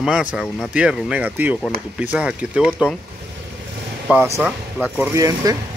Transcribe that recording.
Masa, una tierra, un negativo. Cuando tú pisas aquí este botón, pasa la corriente.